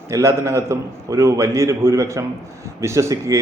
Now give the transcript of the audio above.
എല്ലാത്തിനകത്തും ഒരു വലിയൊരു ഭൂരിപക്ഷം വിശ്വസിക്കുകയും.